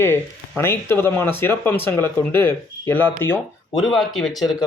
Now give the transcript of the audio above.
அனைத்து விதமான சிறப்பம்சங்களை கொண்டு எல்லாத்தையும் உருவாக்கி வச்சிருக்கிற.